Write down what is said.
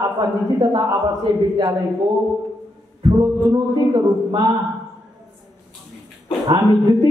अथवा निजी तथा आवासीय विद्यालयको ठुलो चुनौतीको रूपमा हामी द्वितीय।